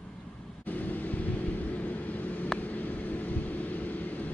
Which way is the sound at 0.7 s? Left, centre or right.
Left.